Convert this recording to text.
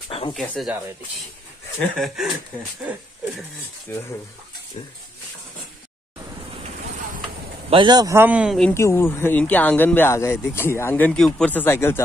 हम कैसे जा रहे हैं देखिए। तो भाई साहब हम इनके आंगन में आ गए, देखिए आंगन के ऊपर से साइकिल चला।